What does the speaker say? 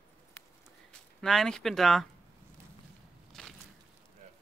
Nein, ich bin da.